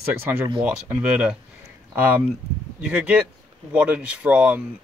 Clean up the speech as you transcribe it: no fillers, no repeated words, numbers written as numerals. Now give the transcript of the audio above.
600 watt inverter. You could get wattage from